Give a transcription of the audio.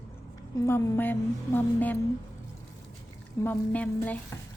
มอมแมมมอมแมม มอมแมมเลย